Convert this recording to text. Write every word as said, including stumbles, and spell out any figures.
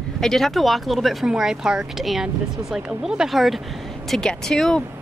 I did have to walk a little bit from where I parked, and this was like a little bit hard to get to.